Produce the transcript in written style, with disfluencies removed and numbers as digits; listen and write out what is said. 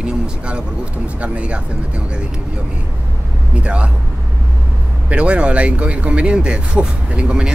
Musical o por gusto musical me diga hacia dónde tengo que dirigir yo mi trabajo. Pero bueno, el inconveniente.